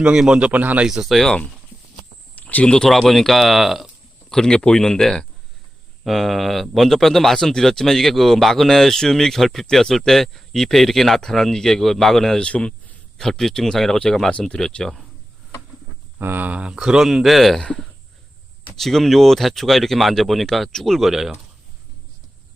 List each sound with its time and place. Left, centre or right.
0.0 s speech: centre
0.9 s speech: centre
2.3 s a sound: left
2.7 s speech: centre
4.3 s speech: centre
16.1 s speech: right; by 21.3 s centre